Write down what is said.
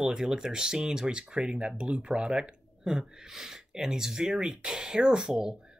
If you look, there's scenes where he's creating that blue product, and he's very careful.